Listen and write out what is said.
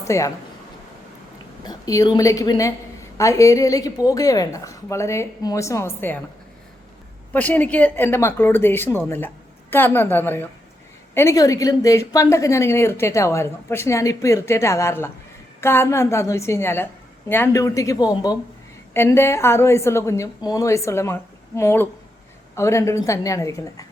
അവസ്ഥയാണ്. ഈ റൂമിലേക്ക് പിന്നെ ആ ഏരിയയിലേക്ക് പോകുകയേ വേണ്ട, വളരെ മോശം അവസ്ഥയാണ്. പക്ഷേ എനിക്ക് എന്റെ മക്കളോട് ദേഷ്യം തോന്നില്ല. കാരണം എന്താണെന്നറിയോ? എനിക്കൊരിക്കലും ദേഷ്യം, പണ്ടൊക്കെ ഞാനിങ്ങനെ ഇറിറ്റേറ്റ് ആവുമായിരുന്നു. പക്ഷെ ഞാനിപ്പോൾ ഇറിറ്റേറ്റ് ആകാറില്ല. കാരണം എന്താണെന്ന് വെച്ച് കഴിഞ്ഞാൽ, ഞാൻ ഡ്യൂട്ടിക്ക് പോകുമ്പം എന്റെ 6 വയസ്സുള്ള കുഞ്ഞും 3 വയസ്സുള്ള മോളും അവർ രണ്ടുപേരും തന്നെയാണ് ഇരിക്കുന്നത്.